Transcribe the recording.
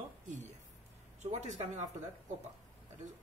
EEF. So what is coming after that? OPA, that is.